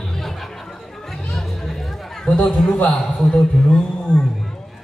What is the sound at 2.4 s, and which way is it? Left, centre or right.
Speech, centre.